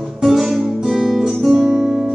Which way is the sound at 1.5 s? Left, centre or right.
Right.